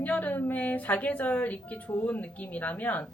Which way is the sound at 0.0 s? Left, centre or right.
Left.